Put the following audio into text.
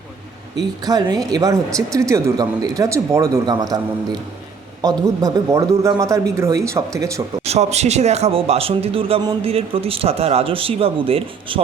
এইখানে এবার হচ্ছে তৃতীয় দুর্গা মন্দির, এটা হচ্ছে বড় দুর্গা মাতার মন্দির। অদ্ভুতভাবে বড় দুর্গা মাতার বিগ্রহই সব থেকে ছোট। সবশেষে দেখাবো বাসন্তী দুর্গা মন্দিরের প্রতিষ্ঠাতা রাজর্ষি বাবুদের।